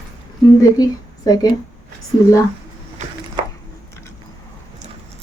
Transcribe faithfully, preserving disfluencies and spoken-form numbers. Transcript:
দেখি সেকে, বিসমিল্লাহ।